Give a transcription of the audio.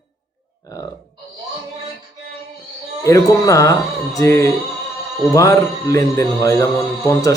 এরকম না যে ওভার লেনদেন হয়, যেমন 50।